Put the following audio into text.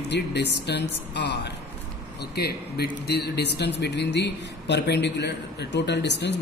The distance r, okay, the distance between the perpendicular, total distance.